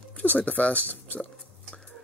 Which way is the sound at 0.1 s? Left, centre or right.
Left.